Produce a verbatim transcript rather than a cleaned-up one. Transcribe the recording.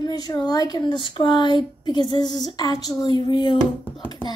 Make sure to like and subscribe because this is actually real. Look at that.